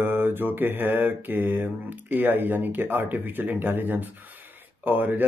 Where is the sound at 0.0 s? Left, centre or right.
Right.